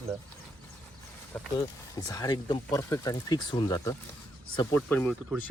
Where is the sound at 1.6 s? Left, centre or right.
Centre.